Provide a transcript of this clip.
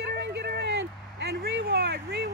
Get her in, get her in. And reward, reward.